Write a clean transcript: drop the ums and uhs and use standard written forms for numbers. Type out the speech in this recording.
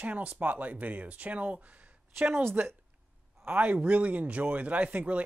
Channel spotlight videos, channels that I really enjoy, that I think really